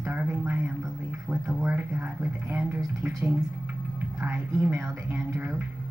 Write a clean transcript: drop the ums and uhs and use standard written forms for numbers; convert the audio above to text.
Starving my unbelief with the Word of God, with Andrew's teachings. I emailed Andrew.